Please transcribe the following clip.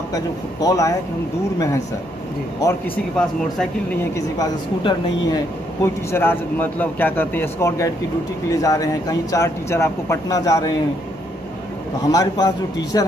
आपका जो कॉल आया कि हम दूर में हैं सर, और किसी के पास मोटरसाइकिल नहीं है, किसी के पास स्कूटर नहीं है, कोई टीचर आज मतलब क्या कहते हैं स्काउट गाइड की ड्यूटी के लिए जा रहे हैं, कहीं 4 टीचर आपको पटना जा रहे हैं। तो हमारे पास जो टीचर।